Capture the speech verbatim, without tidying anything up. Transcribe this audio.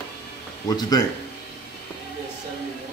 What you think?